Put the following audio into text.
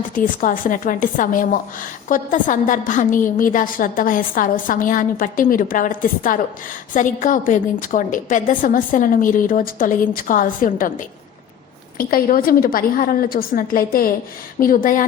తీసుకోవాల్సినటువంటి సమయము. కొత్త సందర్భాన్ని మీద శ్రద్ధ వహిస్తారు. సమయాన్ని బట్టి మీరు ప్రవర్తిస్తారు. సరిగ్గా ఉపయోగించుకోండి. పెద్ద సమస్యలను మీరు ఈరోజు తొలగించుకోవాల్సి ఉంటుంది. ఇక ఈరోజు మీరు పరిహారంలో చూసినట్లయితే మీరు ఉదయాన్నే